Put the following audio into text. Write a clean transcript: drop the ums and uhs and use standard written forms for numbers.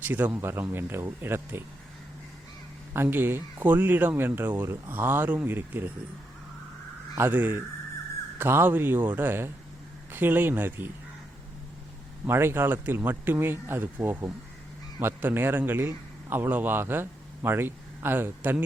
சிதம்பரம் என்ற இடத்தை. அங்கே கொள்ளிடம் என்ற ஒரு ஆறும் இருக்கிறது. அது காவிரியோட கிளை நதி. மழை காலத்தில் மட்டுமே அது போகும். மற்ற நேரங்களில் அவ்வளவாக மழை தண்ணி.